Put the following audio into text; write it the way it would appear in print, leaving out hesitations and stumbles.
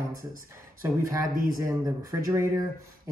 So we've had these in the refrigerator,